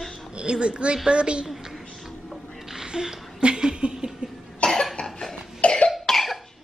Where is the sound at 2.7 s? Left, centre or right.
Centre.